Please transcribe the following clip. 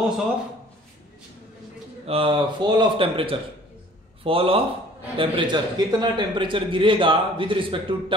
Loss of fall of temperature, fall of temperature, कितना temperature गिरेगा with respect to.